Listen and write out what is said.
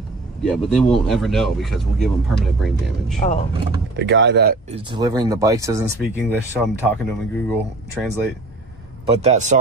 Yeah, but they won't ever know because we'll give them permanent brain damage. Oh. The guy that is delivering the bikes doesn't speak English, so I'm talking to him in Google Translate. But that